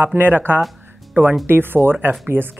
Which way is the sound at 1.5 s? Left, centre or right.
Right.